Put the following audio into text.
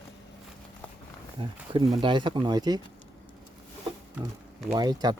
ขึ้นบันไดสักหน่อยที่ ไว้จัด